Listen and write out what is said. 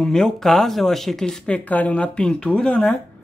No meu caso, eu achei que eles pecaram na pintura, né?